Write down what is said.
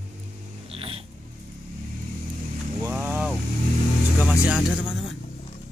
Wow, juga masih ada teman-teman.